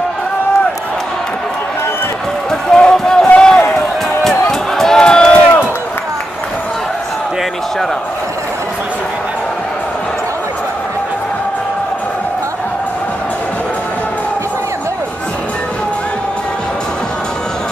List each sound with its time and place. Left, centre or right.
2.7 s run: centre
3.3 s a sound: centre
4.2 s music: centre